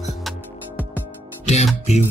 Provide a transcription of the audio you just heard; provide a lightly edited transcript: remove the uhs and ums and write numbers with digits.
Tap view.